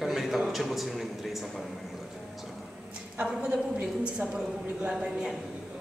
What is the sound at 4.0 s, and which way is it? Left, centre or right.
Speech, right.